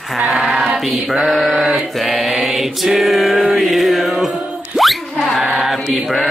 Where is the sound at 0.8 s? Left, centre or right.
Centre.